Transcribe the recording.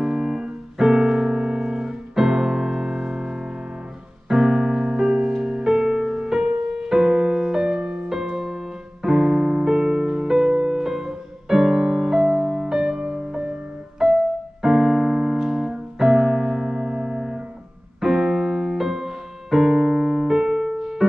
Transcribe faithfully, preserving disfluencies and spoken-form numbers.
(no speech)